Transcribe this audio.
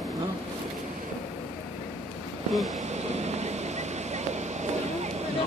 No. No.